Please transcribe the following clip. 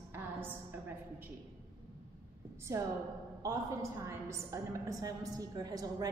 As a refugee. So oftentimes an asylum seeker has already